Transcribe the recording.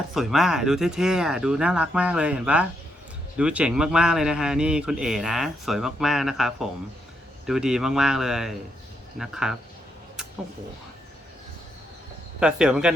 สวยมาก ดูเท่ๆอะดูน่ารักมากเลยเห็นปะ ดูเจ๋งมากๆเลยนะฮะ นี่คุณเอ๋นะ สวยมากๆนะครับผม ดูดีมากๆเลย นะครับ โอ้โห แต่เสียวเหมือนกัน